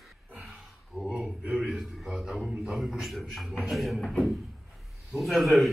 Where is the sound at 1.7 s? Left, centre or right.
Centre.